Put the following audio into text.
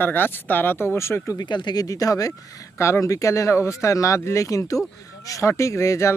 গাছ, তারা তো অবশ্যই একটু বিকাল থেকে দিতে হবে, কারণ বিকালের অবস্থায় না দিলে কিন্তু সঠিক রেজাল্ট।